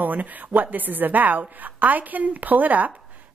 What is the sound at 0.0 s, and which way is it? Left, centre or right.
Speech, right.